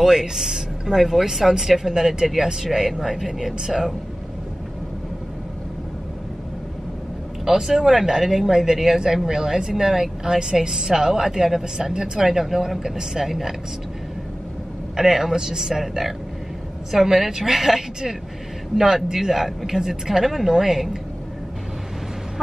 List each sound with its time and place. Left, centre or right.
0.0 s speech: centre
7.5 s speech: centre
15.0 s speech: centre
19.1 s speech: centre